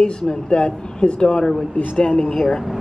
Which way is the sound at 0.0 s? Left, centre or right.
Left.